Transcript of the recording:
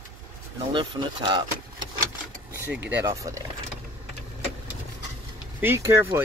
And a lift from the top. Should get that off of there. Be careful of